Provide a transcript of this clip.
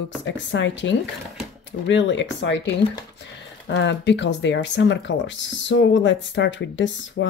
Looks exciting, really exciting, because they are summer colors. So let's start with this one.